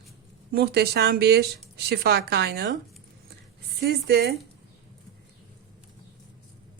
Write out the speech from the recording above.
Muhteşem bir şifa kaynağı. Siz de